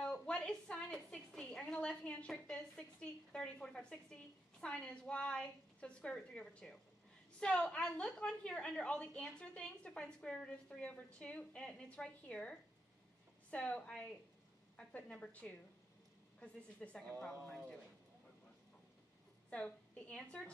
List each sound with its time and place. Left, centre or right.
0.0 s a woman's voice: centre
19.5 s a woman's voice: centre